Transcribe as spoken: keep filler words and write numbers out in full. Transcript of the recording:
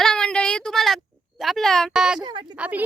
चला मंडळी, तुम्हाला आपला आपली.